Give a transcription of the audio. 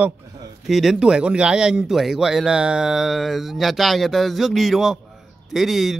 Thì đến tuổi con gái anh, tuổi gọi là nhà trai người ta rước đi đúng không? Thế thì.